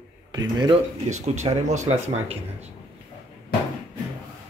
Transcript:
Primero escucharemos las máquinas.